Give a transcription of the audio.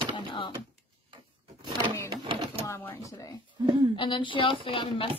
And, I mean, it's the one I'm wearing today. And then she also got me